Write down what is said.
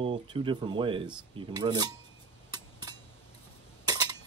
Two different ways. You can run it.